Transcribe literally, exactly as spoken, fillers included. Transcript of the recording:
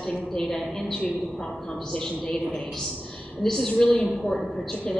Data into the crop composition database. And this is really important, particularly.